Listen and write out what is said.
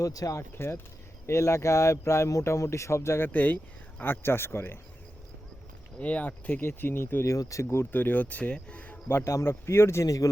হচ্ছে আখ ক্ষেত। এলাকায় প্রায় মোটামুটি সব জায়গাতেই আখ চাষ করে। এই আখ থেকে চিনি তৈরি হচ্ছে, গুড় তৈরি হচ্ছে, বাট আমরা পিওর জিনিসগুলো।